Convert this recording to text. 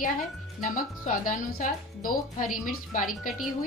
है, नमक स्वादानुसार, 2 हरी मिर्च बारीक कटी हुई।